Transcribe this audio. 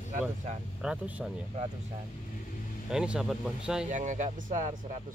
Ratusan. Ratusan ya? Ratusan. Nah, ini sahabat bonsai. Yang agak besar 100.